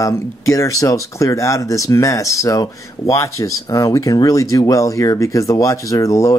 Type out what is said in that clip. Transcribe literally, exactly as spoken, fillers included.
Um, get ourselves cleared out of this mess. So watches, uh, we can really do well here because the watches are the lowest.